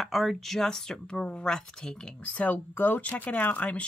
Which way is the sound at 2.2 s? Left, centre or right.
Left.